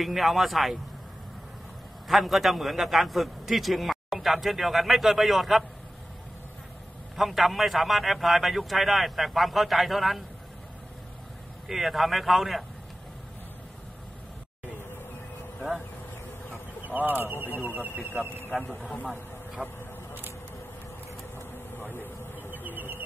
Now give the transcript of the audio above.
ริงเนี่ยเอามาใส่ ท่านก็จะเหมือนกับการฝึกที่เชียงใหม่ท่องจำเช่นเดียวกันไม่เกิดประโยชน์ครับ ท่องจำไม่สามารถ apply ประยุกต์ใช้ได้ แต่ความเข้าใจเท่านั้น ที่จะทำให้เขาเนี่ย นะ อ๋อไปอยู่กับติดกับการฝึกทหารใหม่ ครับ 101อยู่ที่